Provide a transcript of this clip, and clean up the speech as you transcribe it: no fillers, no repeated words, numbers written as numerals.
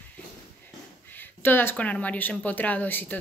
Todas con armarios empotrados y todo.